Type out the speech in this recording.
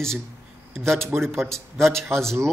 That body part that has low.